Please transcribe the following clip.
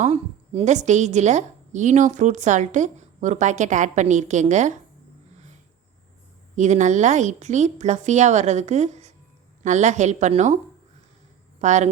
இந்த ஸ்டேஜில் Eno fruit salt ஒரு பாக்கெட் ஆட் பண்ணியிருக்கேங்க. இது நல்லா இட்லி ப்ளஃபியாக வர்றதுக்கு நல்லா ஹெல்ப் பண்ணும். பாருங்கள்.